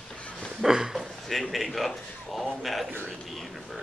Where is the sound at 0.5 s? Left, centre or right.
Centre.